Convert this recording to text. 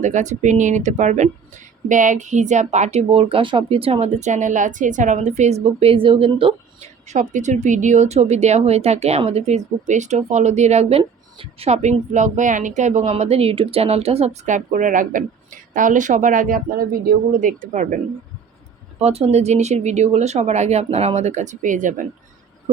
কাছে পেয়ে নিয়ে নিতে পারবেন। ব্যাগ, হিজাব, পাটি, বোরকা সব কিছু আমাদের চ্যানেলে আছে। এছাড়া আমাদের ফেসবুক পেজেও কিন্তু সব কিছুর ভিডিও, ছবি দেওয়া হয়ে থাকে। আমাদের ফেসবুক পেজটাও ফলো দিয়ে রাখবেন, shopping blog by Anika, এবং আমাদের ইউটিউব চ্যানেলটা সাবস্ক্রাইব করে রাখবেন। তাহলে সবার আগে আপনারা ভিডিওগুলো দেখতে পারবেন। পছন্দের জিনিসের ভিডিওগুলো সবার আগে আপনারা আমাদের কাছে পেয়ে যাবেন।